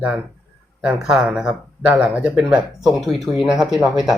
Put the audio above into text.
ด้านข้างนะครับ ด้านหลังก็จะเป็นแบบทรงทุยๆนะครับ ที่เราเคยตัด